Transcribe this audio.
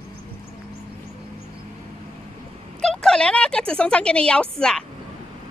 搿不可能啊，搿直升机给你咬死啊！